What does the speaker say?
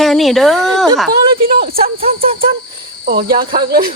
ค่นี้เด้อค่ะ พอเลยพี่น้องสั้นสั้นสั้นสั้นออกยางคักเลย